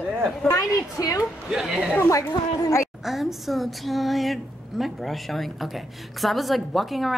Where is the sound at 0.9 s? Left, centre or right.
Left.